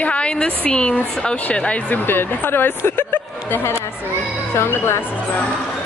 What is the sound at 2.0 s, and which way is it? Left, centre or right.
Speech, left.